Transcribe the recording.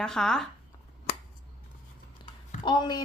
นะคะ องค์นี้